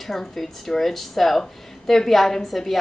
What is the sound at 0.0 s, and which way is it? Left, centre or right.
A woman's voice, centre.